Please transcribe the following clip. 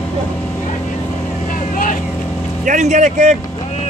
Gyerünk, gyerekek!